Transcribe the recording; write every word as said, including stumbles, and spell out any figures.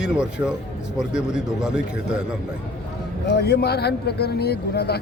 तीन वर्ष स्पर्धेमध्ये दोघांनाही खेळता येणार नाही. अ, हे मारहाण प्रकरणी गुन्हा दाखल.